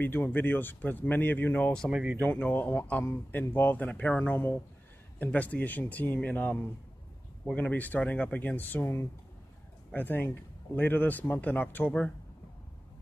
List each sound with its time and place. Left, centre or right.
0.0 s speech: left
1.6 s speech: centre
1.9 s speech: centre
2.2 s speech: left